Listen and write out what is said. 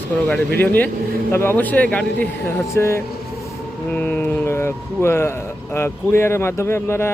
কোনো গাড়ির ভিডিও নিয়ে। তবে অবশ্যই গাড়িটি হচ্ছে কুরিয়ারের মাধ্যমে আপনারা।